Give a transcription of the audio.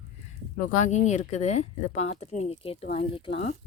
லுகாங்கிங் இருக்குது. இதை பார்த்துட்டு நீங்கள் கேட்டு வாங்கிக்கலாம்.